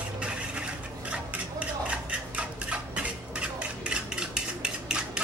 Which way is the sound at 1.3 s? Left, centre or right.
Centre.